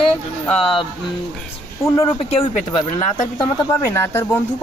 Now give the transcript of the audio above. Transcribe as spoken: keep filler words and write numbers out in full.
আহ, উম, পূর্ণরূপে কেউই পেতে পারবে না, না তার পিতামাতা পাবে, না তার বন্ধু।